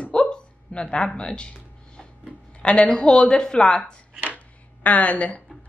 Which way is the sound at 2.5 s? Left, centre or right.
Left.